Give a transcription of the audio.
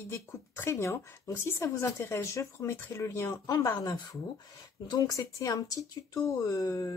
Il découpe très bien. Donc si ça vous intéresse, je vous remettrai le lien en barre d'infos. Donc c'était un petit tuto.